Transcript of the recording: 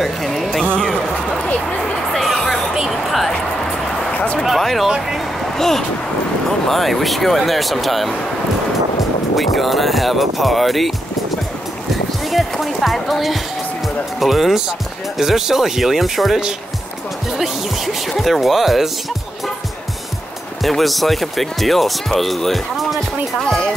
Kenny. Thank you. Okay, who doesn't get excited over a baby pug? Cosmic Vinyl. Oh my, we should go in there sometime. We gonna have a party. Should we get a 25 balloon? Balloons? Is there still a helium shortage? There's a helium shortage? There was. It was like a big deal, supposedly. I don't want a 25.